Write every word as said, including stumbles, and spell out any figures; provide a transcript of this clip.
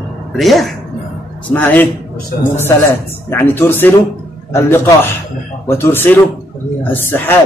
رياح. اسمها إيه؟ مرسلات، يعني ترسل اللقاح وترسل السحاب.